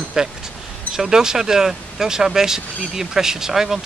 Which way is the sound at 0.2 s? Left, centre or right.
Centre.